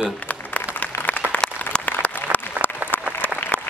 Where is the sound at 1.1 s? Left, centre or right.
Left.